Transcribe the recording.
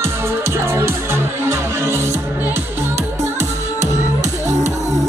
Nếu không có thương không.